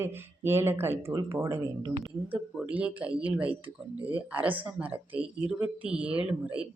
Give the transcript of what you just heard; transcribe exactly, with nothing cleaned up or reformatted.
ஏலக்காய் தூள் போட வேண்டும். இந்த பொடியை கையில் வைத்துக்கொண்டு அரச மரத்தை இருபத்தி ஏழு முறை.